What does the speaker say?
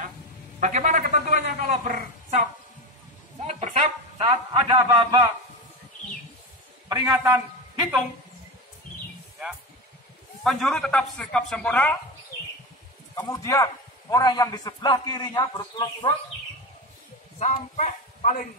Bagaimana ketentuannya kalau bersap? Saat bersap, saat ada aba-aba peringatan hitung, ya, penjuru tetap sikap sempurna. Kemudian orang yang di sebelah kirinya berturut-turut sampai paling.